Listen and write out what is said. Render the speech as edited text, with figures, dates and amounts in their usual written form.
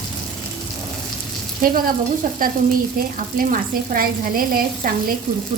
हे बघा, बघू शकता तुम्ही इथे आपले मासे फ्राय झालेले आहेत, चांगले कुरकुरीत.